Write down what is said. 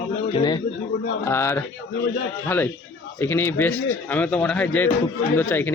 এখানে। আর ভালোই, এখানেই বেস্ট। আমার তো মনে হয় যে খুব সুন্দর চা এখানে।